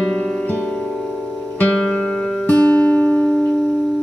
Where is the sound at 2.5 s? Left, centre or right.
Left.